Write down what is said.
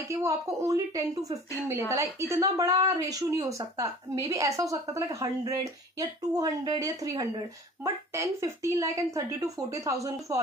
कि वो आपको ओनली 10 to 15 मिलेगा। लाइक इतना बड़ा रेशियो नहीं हो सकता। मे बी ऐसा हो सकता था लाइक 100 या 200 या 300, but 10-15 lakh and 30 to 40,000।